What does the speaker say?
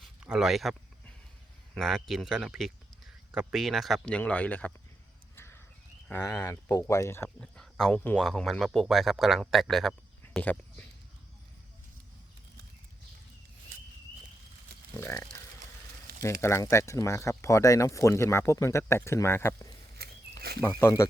อร่อยครับ นะกินก็น้ำพริก กะปินะครับยังอร่อยเลยครับ ปลูกไว้ครับ เอาหัวของมันมาปลูกไว้ครับกำลังแตกเลยครับนี่ครับ นี่กำลังแตกขึ้นมาครับ พอได้น้ำฝนขึ้นมาปุ๊บมันก็แตกขึ้นมาครับ บางต้นก็